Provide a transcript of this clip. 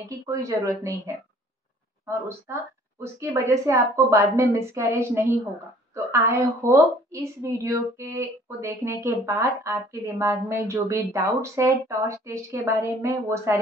की कोई ज़रूरत नहीं है और उसकी वजह से आपको बाद में मिसकैरेज नहीं होगा। तो I hope इस वीडियो को देखने के बाद आपके दिमाग में जो भी डाउट्स है टॉर्च टेस्ट के बारे में वो सारे।